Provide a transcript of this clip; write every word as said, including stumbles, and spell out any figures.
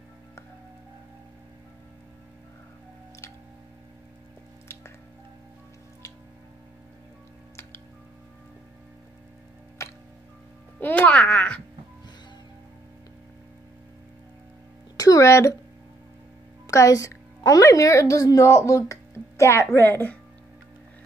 Mwah. Too red. Guys, on my mirror it does not look that red.